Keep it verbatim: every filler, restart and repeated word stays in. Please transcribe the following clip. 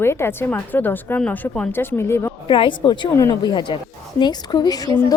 Wait আছে মাত্র দশ গ্রাম নশো পঞ্চাশ মিলি এবং প্রাইস পড়ছে উননব্বই হাজার। নেক্সট খুবই সুন্দর।